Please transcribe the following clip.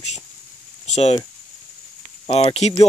So keep going.